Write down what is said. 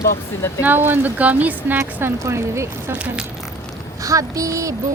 ನಾವು ಒಂದು ಗಮಿ snacks ಅನ್ಕೊಂಡಿದೀವಿ. So ಹಬೀಬು.